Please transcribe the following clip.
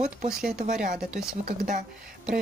Вот после этого ряда, то есть вы когда